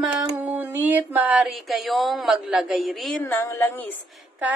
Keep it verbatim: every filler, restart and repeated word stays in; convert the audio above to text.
Ngunit maaari kayong maglagay rin ng langis.